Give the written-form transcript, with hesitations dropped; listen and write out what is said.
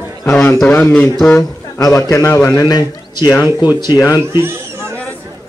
Abanto baminto, abake na abanene, chianko, chianti.